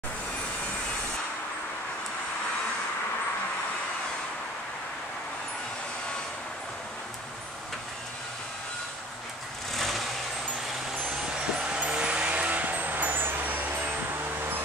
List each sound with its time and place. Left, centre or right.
9.8 s vehicle: centre
11.6 s vehicle: centre